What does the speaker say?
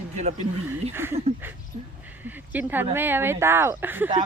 กินทีละเป็นหวี กินทันแม่ไหมเต้า กินตาม